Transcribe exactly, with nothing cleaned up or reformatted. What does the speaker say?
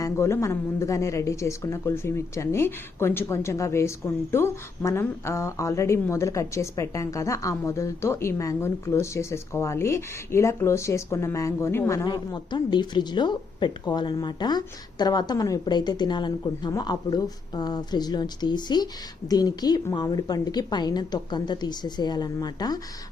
మ్యాంగోలో మనం ముందుగానే రెడీ చేసుకున్న కుల్ఫీ మిక్చర్ని కొంచెం కొంచెంగా వేసుకుంటూ మనం ఆల్రెడీ మొదలు కట్ చేసి పెట్టాం కదా, ఆ మొదలతో ఈ మ్యాంగోని క్లోజ్ చేసేసుకోవాలి. ఇలా క్లోజ్ చేసుకున్న మ్యాంగోని మనం మొత్తం డీప్ ఫ్రిడ్జ్లో పెట్టుకోవాలన్నమాట. తర్వాత మనం ఎప్పుడైతే తినాలనుకుంటున్నామో అప్పుడు ఫ్రిడ్జ్లోంచి తీసి దీనికి మామిడి పండుకి పైన తొక్కంతా తీసేసేయాలన్నమాట.